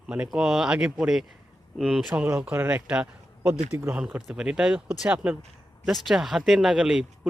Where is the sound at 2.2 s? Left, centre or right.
Centre.